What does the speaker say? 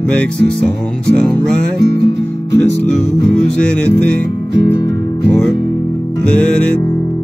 Makes the song sound right. Just lose anything or let it.